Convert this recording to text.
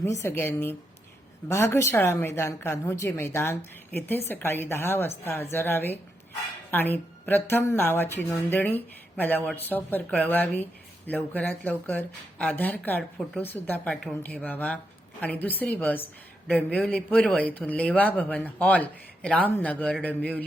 तुम्ही सगळ्यांनी भागशाळा मैदान, कान्होजी मैदान येथे सकाळी 10 वाजता हजर राहावे आणि प्रथम नावाची नोंदणी मला व्हॉट्सअपवर कळवावी. लवकरात लवकर आधार कार्ड फोटोसुद्धा पाठवून ठेवावा. आणि दुसरी बस डोंबिवली पूर्व येथून लेवा भवन हॉल, रामनगर, डोंबिवली.